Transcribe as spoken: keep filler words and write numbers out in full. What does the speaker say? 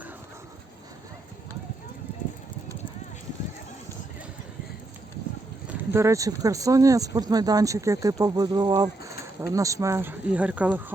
До речі, в Херсоні спортмайданчик, який побудував наш мер Ігор Калиха.